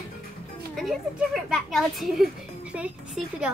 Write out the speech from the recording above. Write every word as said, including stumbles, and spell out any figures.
And here's a different Batgirl too. Supergirl.